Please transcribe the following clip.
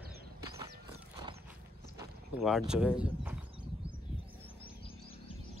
વાટ જોઈએ છે.